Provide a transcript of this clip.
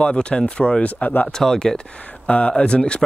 5 or 10 throws at that target as an experiment.